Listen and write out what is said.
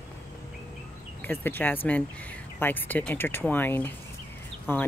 Because the jasmine likes to intertwine on